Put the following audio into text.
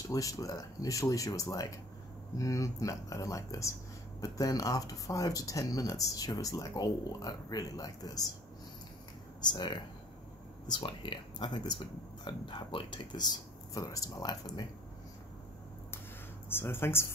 Initially she was like, no, I don't like this. But then after 5 to 10 minutes, she was like, oh, I really like this. So, this one here, I think I'd happily take this for the rest of my life with me. So thanks.